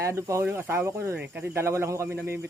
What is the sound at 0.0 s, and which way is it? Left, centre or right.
A man's voice, right.